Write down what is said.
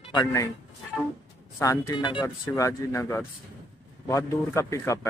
पर नहीं, शांति नगर, शिवाजी नगर, बहुत दूर का पिकअप है।